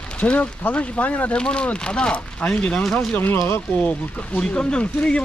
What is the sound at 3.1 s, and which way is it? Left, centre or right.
Speech, left.